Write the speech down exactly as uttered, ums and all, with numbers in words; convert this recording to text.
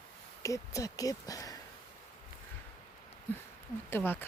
เก็บจ้ะเก็บ แต่ว่า